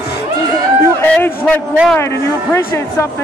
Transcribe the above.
You age like wine and you appreciate something.